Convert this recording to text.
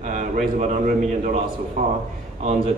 Raised about $100 million so far on the